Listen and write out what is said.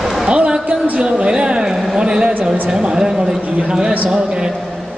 好啦，跟住落嚟咧，我哋咧就請埋咧我哋餘下咧所有嘅。